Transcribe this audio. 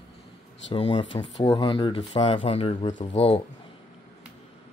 So it went from 400 to 500 with a volt.